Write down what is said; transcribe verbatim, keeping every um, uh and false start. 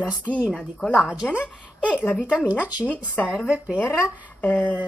Elastina, di collagene, e la vitamina C serve per eh,